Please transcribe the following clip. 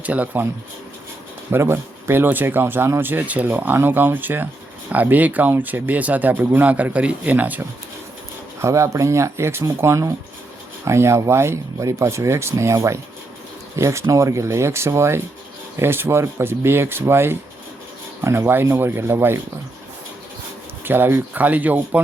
લખવાનું, બરાબર? પહેલો છે કૌંસ આનો છે, છેલ્લો આનો કૌંસ છે. આ બે કૌંસ છે, બે સાથે આપણે ગુણાકાર કરી એના છે. હવે આપણે અહીંયા એક્સ મૂકવાનું, અહીંયા વાય, વળી પાછું એક્સ ને અહીંયા વાય. એક્સનો વર્ગ એટલે x Y, x વર્ગ, પછી બે એક્સ વાય અને વાયનો વર્ગ એટલે વાય વર્ગ. ખ્યાલ આવી? ખાલી જો ઉપર.